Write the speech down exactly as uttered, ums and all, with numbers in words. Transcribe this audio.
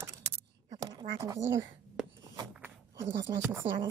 Hopefully not blocking view. You guys can actually see all this.